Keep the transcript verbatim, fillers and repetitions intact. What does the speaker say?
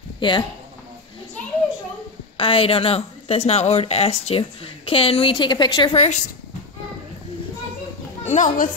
Yeah. I don't know. That's not what I asked you. Can we take a picture first? No, let's.